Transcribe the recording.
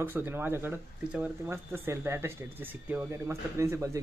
होती ना माझ्याकडं, तिच्यावरती मस्त सेल्फ अटेस्टेडचे सिक्के वगैरे मस्त प्रिन्सिपलचे.